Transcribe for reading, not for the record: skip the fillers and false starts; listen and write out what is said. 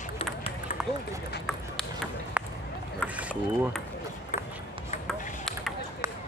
Хорошо.